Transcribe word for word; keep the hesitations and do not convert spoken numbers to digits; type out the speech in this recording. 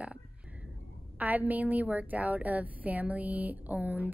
I've mainly worked out of family-owned